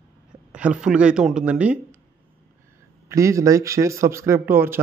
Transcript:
హెల్ప్ఫుల్గా అయితే ఉంటుందండి. Please like, share, subscribe to our channel.